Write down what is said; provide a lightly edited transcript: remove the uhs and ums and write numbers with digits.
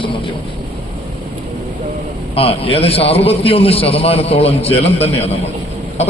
ഏകദേശം 61% ജലം തന്നെയാണ് നമ്മൾ. അപ്പൊ